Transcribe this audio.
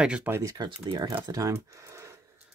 I just buy these cards for the art half the time.